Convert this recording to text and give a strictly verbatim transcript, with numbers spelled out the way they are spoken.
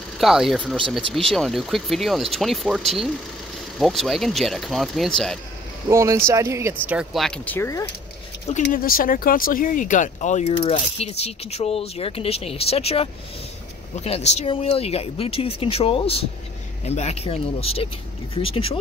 Kyle here from Northside Mitsubishi. I want to do a quick video on this twenty fourteen Volkswagen Jetta. Come on with me inside. Rolling inside here, you got this dark black interior. Looking into the center console here, you got all your uh, heated seat controls, your air conditioning, et cetera. Looking at the steering wheel, you got your Bluetooth controls. And back here on the little stick, your cruise control.